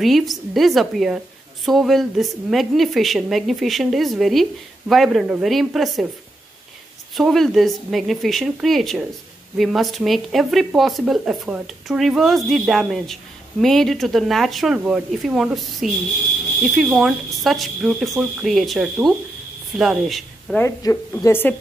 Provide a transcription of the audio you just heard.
Reefs disappear, so will this magnificent, magnificent is very vibrant or very impressive. So will this magnificent creatures. We must make every possible effort to reverse the damage made to the natural world if we want to see, if we want such beautiful creature to flourish, right? जैसे